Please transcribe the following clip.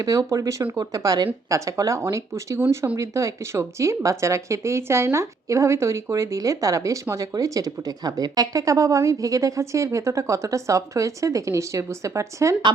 হিসেবেও পরিবেশন করতে পারেন। কাঁচা কলা অনেক পুষ্টিগুণ সমৃদ্ধ একটি সবজি, বাচ্চারা খেতেই চায় না, এভাবে তৈরি করে দিলে তারা বেশ মজা করে চেটেপুটে খাবে। একটা কাবাব আমি ভেঙে দেখাচ্ছি, এর ভেতরটা কতটা সফট হয়েছে দেখে নিশ্চয়ই বুঝতে পারছেন।